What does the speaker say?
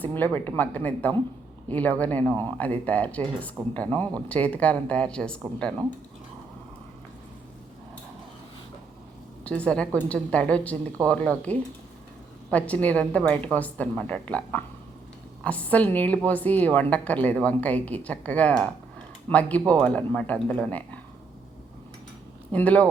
సిమ్లో పెట్టి మగ్గనిద్దాం. ఈలోగా నేను అది తయారు చేసేసుకుంటాను, చేతికారం తయారు చేసుకుంటాను. చూసారా, కొంచెం తడి వచ్చింది కూరలోకి, పచ్చినీరంతా బయటకు వస్తుంది అనమాట. అట్లా అస్సలు నీళ్ళు పోసి వండక్కర్లేదు వంకాయకి, చక్కగా మగ్గిపోవాలన్నమాట అందులోనే. ఇందులో.